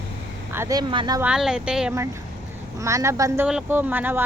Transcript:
అదే మన వాళ్ళైతే ఏమంట, మన బంధువులకు మన.